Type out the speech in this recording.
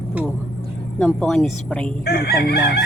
Ito, ng pong in-spray ng panlasa.